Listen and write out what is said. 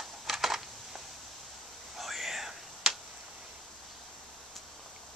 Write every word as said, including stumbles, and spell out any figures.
Oh yeah.